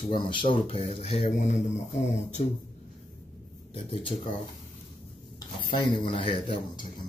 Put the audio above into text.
To wear my shoulder pads. I had one under my arm too that they took off. I fainted when I had that one taken.